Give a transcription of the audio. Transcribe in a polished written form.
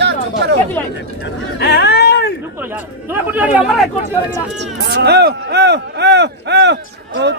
चुप करो यार।